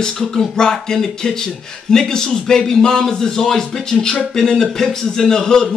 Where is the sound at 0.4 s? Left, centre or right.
Centre.